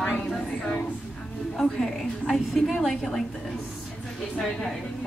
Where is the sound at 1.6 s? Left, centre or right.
Centre.